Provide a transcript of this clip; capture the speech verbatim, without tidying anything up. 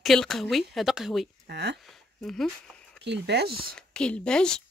كاين القهوي، هذا قهوي. اه. مهم. كاين الباج. كاين الباج.